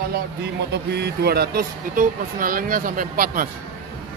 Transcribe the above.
Kalau di Motobi 200 itu persnelingnya sampai 4, Mas.